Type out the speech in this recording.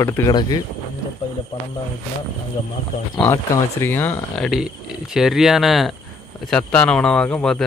படுத்து கிடக்கு. மாக்கம் வச்சிருக்கோம். அடி சரியான சத்தான உணவாக பார்த்து.